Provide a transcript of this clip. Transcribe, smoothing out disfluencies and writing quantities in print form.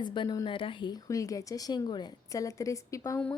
आज बनवणार आहे हुलग्याच्या शेंगोळ्या. चला तर रेसिपी पाहू मग.